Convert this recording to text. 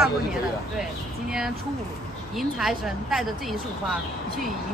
大过年的，对，今天初五迎财神，带着这一束花去迎。